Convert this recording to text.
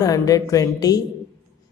420.